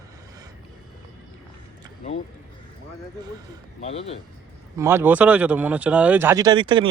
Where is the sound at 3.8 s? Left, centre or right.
Centre.